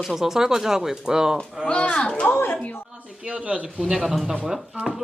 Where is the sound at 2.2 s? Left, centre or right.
Left.